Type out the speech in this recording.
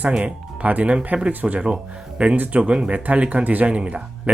색상의 바디는 패브릭 소재로 렌즈 쪽은 메탈릭한 디자인입니다.